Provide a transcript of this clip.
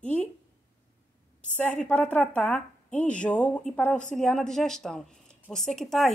E serve para tratar enjoo e para auxiliar na digestão. Você que está aí.